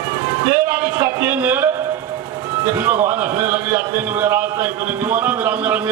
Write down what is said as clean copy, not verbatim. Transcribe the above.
तेरा इसका के मेल? कृष्ण भगवान हंसने लग जाते हैं, बोले, राज ताईं तूने न्यू ना बेरा मेरा।